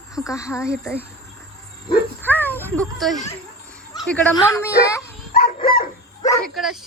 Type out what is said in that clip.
हो का, हा इथं हाय बघतोय. इकडं मम्मी आहे, इकडं.